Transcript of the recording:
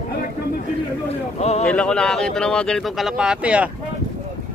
Kailan ko nakakita ng mga ganitong kalapate ah.